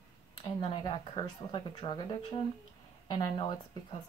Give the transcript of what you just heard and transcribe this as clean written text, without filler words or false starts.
And then I got cursed with like a drug addiction. And I know it's because